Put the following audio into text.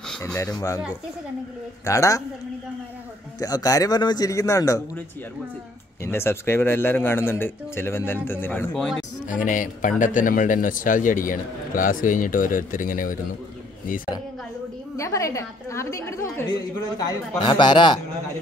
എല്ലാവരും വാങ്ങും. താടാ, കാര്യം പറഞ്ഞപ്പോൾ ചിരിക്കുന്നുണ്ടോ? എന്റെ സബ്സ്ക്രൈബർ എല്ലാവരും കാണുന്നുണ്ട്. ചിലവെന്തായാലും തന്നിരിക്കണം. അങ്ങനെ പണ്ടത്തെ നമ്മളുടെ നൊസ്റ്റാൾജി അടിക്കുകയാണ്. ക്ലാസ് കഴിഞ്ഞിട്ട് ഓരോരുത്തർ ഇങ്ങനെ വരുന്നു. നീ ആ പാരാ.